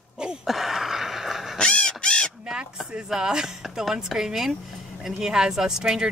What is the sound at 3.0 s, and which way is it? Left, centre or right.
Speech, centre.